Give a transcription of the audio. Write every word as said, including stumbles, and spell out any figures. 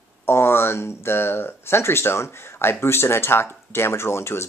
On the Sentry Stone, I boosted an attack damage roll into his